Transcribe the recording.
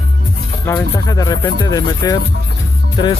La ventaja de repente de meter tres